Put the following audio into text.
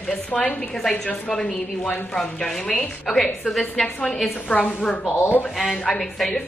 This one, because I just got a navy one from Dynamite. Okay, so this next one is from Revolve, and I'm excited.